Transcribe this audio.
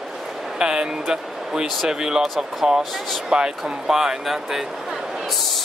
And we save you lots of costs by combining the.